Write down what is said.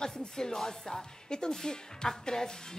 Kasing selosa, itong si actress.